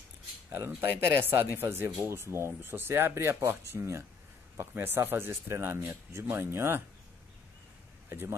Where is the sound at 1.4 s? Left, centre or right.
Right.